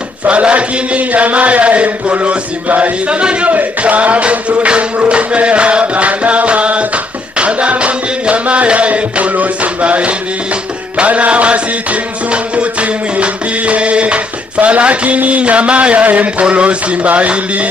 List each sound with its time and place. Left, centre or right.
0.3 s chant: right
7.3 s music: right
13.2 s speech: right